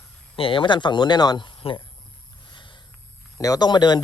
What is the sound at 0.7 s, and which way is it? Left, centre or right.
Speech, left.